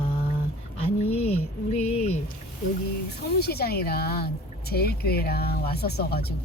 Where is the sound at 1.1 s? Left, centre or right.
Left.